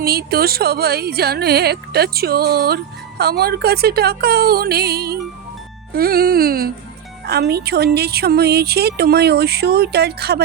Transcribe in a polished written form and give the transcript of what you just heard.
তুমি তো সবাই জানো একটা চোর, আমার কাছে টাকাও নেই। আমি সন্ধ্যের সময় এসে তোমায় ওষুধ আর খাবার।